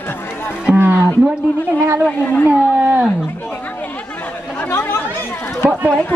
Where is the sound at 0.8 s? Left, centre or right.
Right.